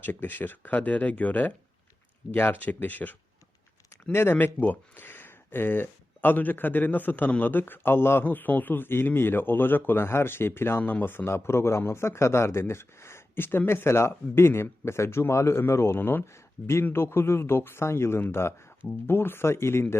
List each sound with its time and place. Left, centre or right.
0.0 s speech: left